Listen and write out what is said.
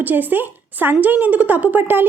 చేస్తే సంజయ్ని ఎందుకు తప్పు పట్టాలి?